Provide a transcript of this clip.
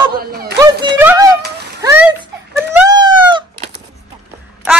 بصي روحي، هات. الله.